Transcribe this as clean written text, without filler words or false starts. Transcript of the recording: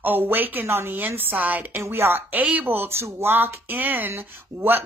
awakened on the inside and we are able to walk in what